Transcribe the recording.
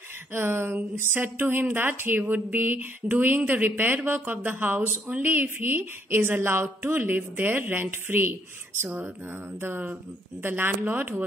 said to him that he would be doing the repair work of the house only if he is allowed to live there rent free. So the landlord, who